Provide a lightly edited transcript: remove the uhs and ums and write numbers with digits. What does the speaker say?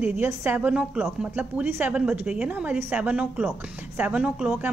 दे दिया 7 o'clock, मतलब पूरी 7 बज गई है ना हमारी, 7 o'clock, 7 o'clock है।